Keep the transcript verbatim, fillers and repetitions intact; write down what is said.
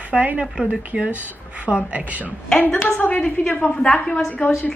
Fijne productjes van Action. En dit was alweer de video van vandaag, jongens. Ik hoop dat jullie het